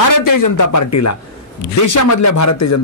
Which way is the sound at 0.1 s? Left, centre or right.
Left.